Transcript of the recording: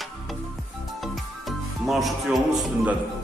Marşrut yolunun üstündədir.